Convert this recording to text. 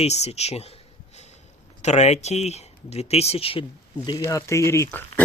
2003, 2009 рік.